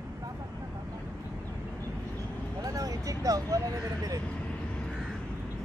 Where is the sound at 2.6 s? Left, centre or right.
Right.